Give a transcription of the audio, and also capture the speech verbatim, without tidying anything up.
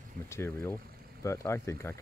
material, but I think I